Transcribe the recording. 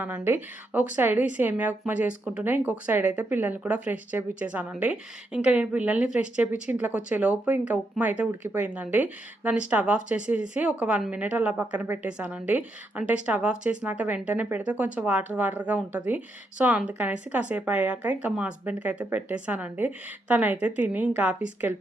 అండి. ఒక సైడ్ ఈ సేమియా ఉప్మా చేసుకుంటూనే ఇంకొక సైడ్ అయితే పిల్లల్ని కూడా ఫ్రెష్ చేపిచ్చేసానండి. ఇంకా నేను పిల్లల్ని ఫ్రెష్ చేపిచ్చి ఇంట్లోకి వచ్చేలోపు ఇంకా ఉప్మా అయితే ఉడికిపోయిందండి. దాన్ని స్టవ్ ఆఫ్ చేసేసి ఒక 1 మినిట్ అలా పక్కన పెట్టేసానండి. అంటే స్టవ్ ఆఫ్ చేసినాక వెంటనే పెడితే కొంచెం వాటర్ వాటర్గా ఉంటది. సో, అందుకనేసి కాసేపు అయ్యాక ఇంకా మా హస్బెండ్కి అయితే పెట్టేసానండి. తనైతే తిని ఇంకా ఆఫీస్కి.